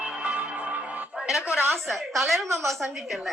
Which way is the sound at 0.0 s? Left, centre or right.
Centre.